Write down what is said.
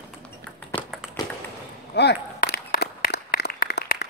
Rồi.